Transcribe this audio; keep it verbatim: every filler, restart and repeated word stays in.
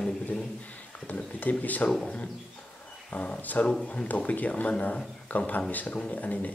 ꯂꯩꯕꯗꯨꯅꯤ꯫ ꯑꯗꯨꯅ ꯄ꯭ꯔꯤꯊꯤꯕꯤꯒꯤ ꯁꯔꯨꯛ ꯑꯍꯨꯝ ꯁꯔꯨꯛ ꯑꯍꯨꯝ ꯊꯣꯛꯄꯒꯤ ꯑꯃꯅ ꯀꯪꯐꯥꯟꯒꯤ ꯁꯔꯨꯛꯅꯤ, ꯑꯅꯤꯅ꯫